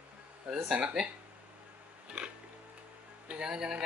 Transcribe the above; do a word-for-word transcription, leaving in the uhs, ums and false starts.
Harusnya enak deh. Jangan, jangan, jangan.